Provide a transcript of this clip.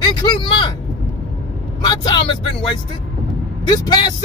Including mine. My time has been wasted. This past